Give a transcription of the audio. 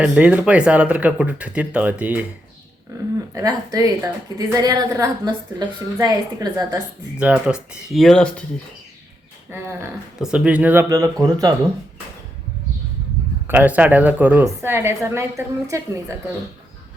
लई जर पैसा आला तर का कुठे ठेवतीत तवा ती? राहतोय तेव्हा. किती जरी आला तर राहत नसतो. लक्ष्मी जायच तिकडे जात असते. जात असते, येळ असते ती. हा. तसं बिझनेस आपल्याला करू चालू, काय साड्याचा करू. साड्याचा नाही तर मग चटणीचा करू.